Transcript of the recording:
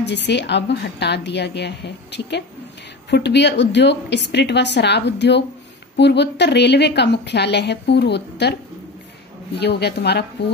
जिसे अब हटा दिया गया है। ठीक है, फुटवियर उद्योग, स्पिरिट व शराब उद्योग। पूर्वोत्तर रेलवे का मुख्यालय है पूर्वोत्तर, ये हो गया तुम्हारा।